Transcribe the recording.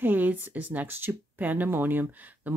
Hades is next to Pandemonium, the